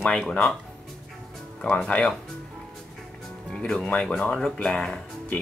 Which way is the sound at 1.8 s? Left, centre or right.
Centre.